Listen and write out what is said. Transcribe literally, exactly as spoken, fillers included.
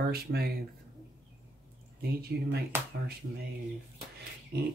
First move. Need you to make the first move. Any